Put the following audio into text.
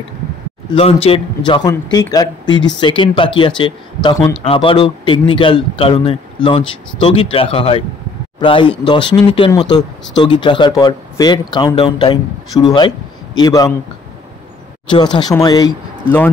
লঞ্চের যখন ঠিক আর 30 সেকেন্ড বাকি আছে, তখন আবারও টেকনিক্যাল কারণে লঞ্চ স্থগিত রাখা হয়। প্রায় 10 মিনিটের মতো স্থগিত রাখার পর ফের কাউন্টডাউন টাইম শুরু হয় এবং যথাসময়েই লঞ্চ।